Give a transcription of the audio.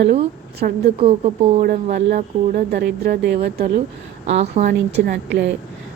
సర్దుకోకపోవడం వల్ల కూడా దరిద్ర దేవతలు ఆహ్వానించినట్లే.